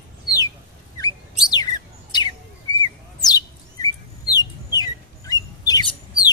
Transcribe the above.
(no speech)